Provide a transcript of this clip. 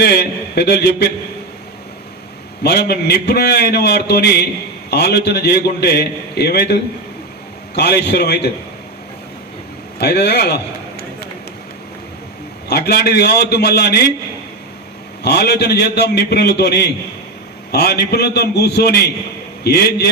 పెద్దలు చెప్పింది, మనం నిపుణులైన వారితోని ఆలోచన చేయకుంటే ఏమవుతుంది? కాళేశ్వరం అవుతుంది. అవుతుందా కదా? అట్లాంటిది కావద్దు మళ్ళా అని ఆలోచన చేద్దాం నిపుణులతోని. ఆ నిపుణులతో కూర్చొని ఏం.